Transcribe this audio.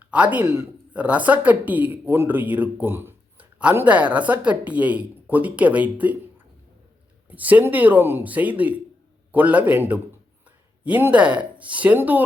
அதில் ரசக்கட்டி ஒன்று இருக்கும். அந்த ரசக்கட்டியை கொதிக்க வைத்து செந்தூரம் செய்து கொள்ள வேண்டும். இந்த செந்தூர்.